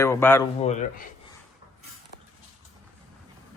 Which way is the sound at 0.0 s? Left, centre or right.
Centre.